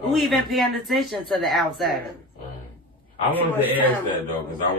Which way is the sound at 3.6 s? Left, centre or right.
Centre.